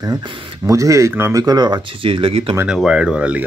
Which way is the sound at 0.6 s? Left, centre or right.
Right.